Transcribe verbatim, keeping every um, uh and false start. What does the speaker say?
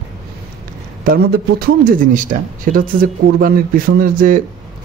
তার মধ্যে প্রথম যে জিনিসটা সেটা হচ্ছে যে কোরবানির পিছনের যে